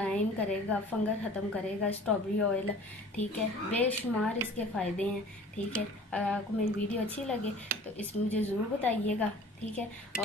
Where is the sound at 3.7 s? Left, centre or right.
Centre.